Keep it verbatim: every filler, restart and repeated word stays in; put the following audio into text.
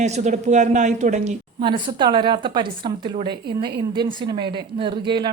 മേശതുടപ്പുകാരനായി തുടങ്ങി മനസ്സു തളരാത്ത പരിശ്രമത്തിലൂടെ ഇന്ന് ഇന്ത്യൻ സിനിമയുടെ നെറുകയിലാണ്.